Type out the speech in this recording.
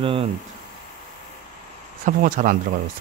사포가 잘 안 들어가요.